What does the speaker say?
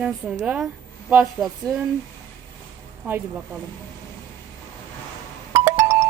Sonra başlasın. Haydi bakalım.